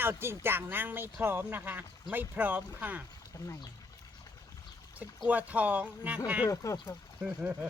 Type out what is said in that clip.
เอาจริงจังนางไม่พร้อมนะคะ ไม่พร้อมค่ะ ทำไม ฉันกลัวท้องนะคะ